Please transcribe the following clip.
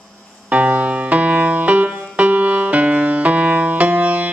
(no speech)